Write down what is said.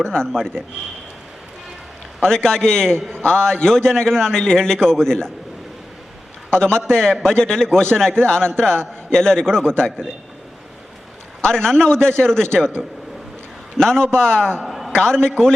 ನಾನು ಮಾಡಿದ್ದೇನೆ. ಅದಕ್ಕಾಗಿ ಆ ಯೋಜನೆಗಳು ನಾನು ಇಲ್ಲಿ ಹೇಳಲಿಕ್ಕೆ ಹೋಗುವುದಿಲ್ಲ. ಅದು ಮತ್ತೆ ಬಜೆಟಲ್ಲಿ ಘೋಷಣೆ ಆಗ್ತದೆ, ಆನಂತರ ಎಲ್ಲರಿಗೂ ಕೂಡ ಗೊತ್ತಾಗ್ತದೆ. ಆದರೆ ನನ್ನ ಉದ್ದೇಶ ಇರುವುದಿಷ್ಟೇ, ಇವತ್ತು ನಾನೊಬ್ಬ ಕಾರ್ಮಿಕ ಕೂಲಿ.